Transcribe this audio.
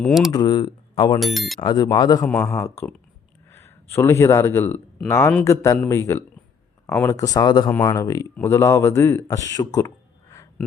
3 அவனை அது பாதகமாக ஆக்கும். சொல்லுகிறார்கள், 4 தன்மைகள் அவனுக்கு சாதகமானவை. முதலாவது அஷ்ஷுக்குர்.